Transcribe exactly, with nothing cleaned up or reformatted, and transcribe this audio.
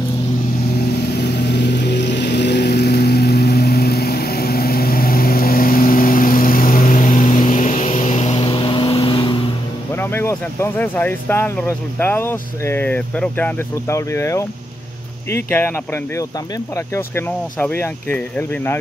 Bueno amigos, entonces ahí están los resultados. Eh, espero que hayan disfrutado el video y que hayan aprendido también para aquellos que no sabían que el vinagre